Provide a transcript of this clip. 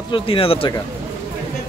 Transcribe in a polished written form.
মাত্র 3000 টাকা।